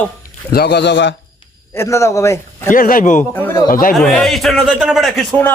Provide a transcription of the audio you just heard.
জগা জগা। এতনা দাও গো ভাই। কি আর যাইবো? ও, যাইবো হ্যাঁ। এই স্ট্যান্ড যাইতো না বেটা, কি শোনা।